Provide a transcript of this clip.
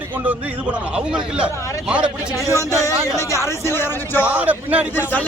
கொண்டு வந்து இது பண்ணணும். அவங்களுக்கு இல்ல, மாடை பிடிச்சி இது வந்து என்னைக்கு அரசியல் இறங்குச்சோ மாடை பின்னாடி.